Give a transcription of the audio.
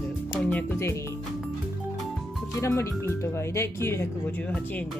こんにゃくゼリー。こちらもリピート買いで958円。